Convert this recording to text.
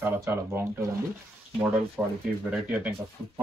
చాలా చాలా బాగుంటుందండి. Model, quality, variety అయితే ఇంకా సూపర్.